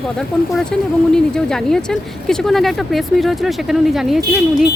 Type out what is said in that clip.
পদার্পণ করেছেন এবং উনি নিজেও জানিয়েছেন, কিছুক্ষণ আগে একটা প্রেস মিট হয়েছিল, সেখানে উনি জানিয়েছিলেন উনি।